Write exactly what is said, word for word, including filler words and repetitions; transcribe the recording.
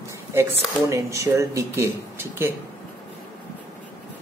Exponential DK, ठीक है।